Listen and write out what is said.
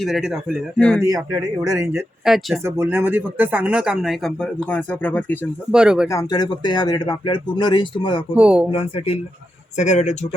Variety दाखवलेल्या, त्यामध्ये आपल्याकडे एवढ्या रेंज आहेत. जसं बोलण्यामध्ये फक्त सांगणं काम नाही दुकानाचं, प्रभात किचनचं. तर आमच्याकडे फक्त ह्या व्हेरायटी, आपल्याकडे पूर्ण रेंज तुम्हाला दाखवतो. मुलांसाठी सगळ्या व्हेरायटी छोट्या.